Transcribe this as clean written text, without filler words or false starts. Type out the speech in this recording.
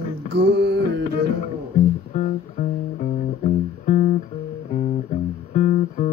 Good at all.